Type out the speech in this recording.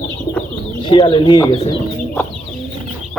শিয়ালে নিয়ে গেছে।